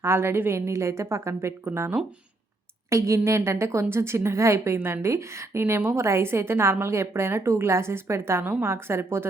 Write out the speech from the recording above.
Already వేడి నీళ్ళు అయితే పక్కన పెట్టుకున్నాను. ఈ గిన్నె ఏంటంటే కొంచెం చిన్నగా అయిపోయిందండి. నేనేమో రైస్ అయితే నార్మల్గా ఎప్పుడైనా 2 గ్లాసెస్ పెడతాను, మాకు సరిపోతుంది.